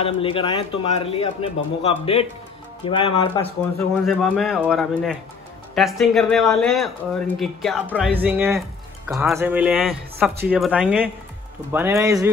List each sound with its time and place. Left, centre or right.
0.0 s a man's voice: left
4.0 s speech: centre